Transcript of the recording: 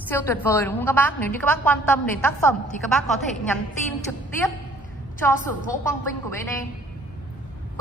Siêu tuyệt vời đúng không các bác? Nếu như các bác quan tâm đến tác phẩm thì các bác có thể nhắn tin trực tiếp cho xưởng gỗ Quang Vinh của bên em.